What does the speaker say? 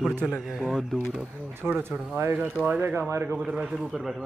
ऊपर चला गया, बहुत दूर है, बहुत। छोड़ो छोड़ो, आएगा तो आ जाएगा। हमारे कबूतर वैसे भी ऊपर बैठे।